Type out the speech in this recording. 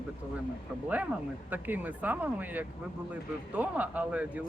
Битовими проблемами, такими самими, як ви були би вдома, але.